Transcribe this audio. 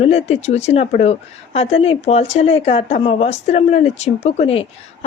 కన్నులెత్తి చూచినప్పుడు అతని పోల్చలేక తమ వస్త్రములను చింపుకుని.